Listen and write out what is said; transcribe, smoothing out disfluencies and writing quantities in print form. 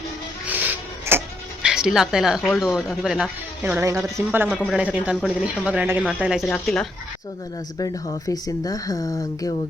Still ಆಗ್ತಾ ಇಲ್ಲ, cold fever ಎಲ್ಲ. ನೋಡೋಣ ಹೆಂಗಾಗುತ್ತೆ. ಸಿಂಪಲಾಗಿ ಮಾಡ್ಕೊಂಡ್ಬಿಡೋಣ ಈ ಸತಿ ಅಂತ ಅನ್ಕೊಂಡಿದ್ದೀನಿ. ತುಂಬ ಗ್ರ್ಯಾಂಡಾಗಿ ಮಾಡ್ತಾ ಇಲ್ಲ ಈ ಸರಿ, ಆಗ್ತಿಲ್ಲ. ಸೊ ನನ್ನ ಹಸ್ಬೆಂಡ್ ಆಫೀಸಿಂದ ಹಂಗೆ ಹೋಗಿ.